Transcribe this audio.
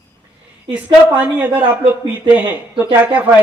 इसका पानी अगर आप लोग पीते हैं तो क्या क्या फायदा।